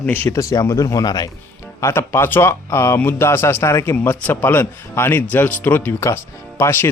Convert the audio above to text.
निश्चितच यामधून होणार आहे. आता पाचवा मुद्दा असा असणार आहे की मत्स्यपालन आणि जलस्रोत विकास. 500.